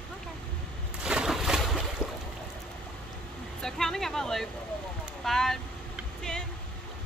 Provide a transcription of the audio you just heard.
Okay. So counting up my loop, 5, 10,